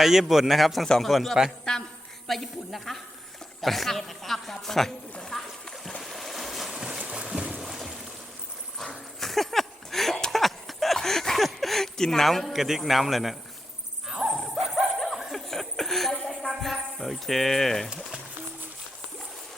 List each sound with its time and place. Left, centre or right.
0.0 s a man's voice: centre
1.7 s a sound: centre
2.2 s a man's voice: centre
5.3 s splash: centre
6.0 s boat: centre
6.7 s boat: centre
8.8 s dog: centre
14.2 s dog: right
14.9 s dog: centre
15.3 s a sound: centre
17.8 s speech: centre